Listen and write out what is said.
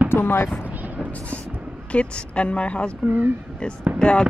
To my kids and my husband, they are.